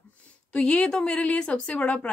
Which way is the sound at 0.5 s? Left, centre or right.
Left.